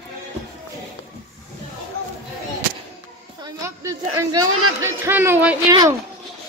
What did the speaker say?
I'm going up the tunnel right now.